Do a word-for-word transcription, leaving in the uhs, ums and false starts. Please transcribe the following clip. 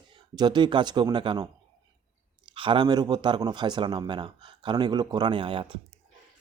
যতই কাজ করুক না কেন, হারামের উপর তার কোনো ফায়সালা নামবে না, কারণ এগুলো কোরআনে আয়াত।